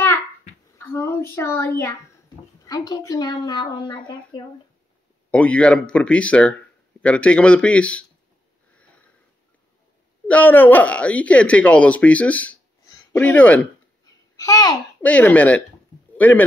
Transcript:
Home, so yeah. I'm taking them out on my backyard. Oh, you got to put a piece there. You got to take them with a piece. No, no, you can't take all those pieces. What are you doing? Hey. Wait a minute. Wait a minute.